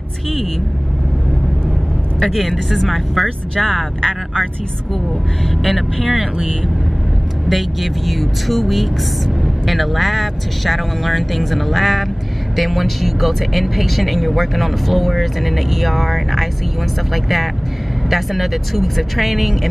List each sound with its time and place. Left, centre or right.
2.1 s speech: centre
3.5 s speech: centre
5.6 s speech: centre
7.4 s speech: centre